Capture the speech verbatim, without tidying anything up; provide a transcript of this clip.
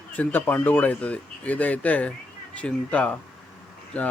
చింతపండు కూడా అవుతుంది. ఇదైతే చింత.